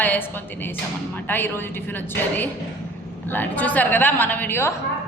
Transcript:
వేసుకొని తినేసామన్నమాట. ఈరోజు టిఫిన్ వచ్చేది అలాంటి. చూసారు కదా మన వీడియో.